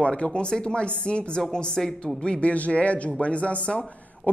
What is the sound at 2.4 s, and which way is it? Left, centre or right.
Speech, left.